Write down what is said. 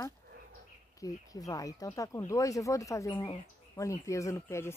Que vai. Então tá com dois, eu vou fazer uma limpeza no pé desse.